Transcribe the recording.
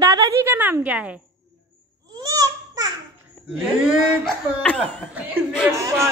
दादाजी का नाम क्या है?